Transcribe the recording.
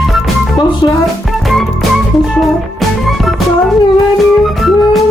Bonsoir. Bonsoir. Bonsoir.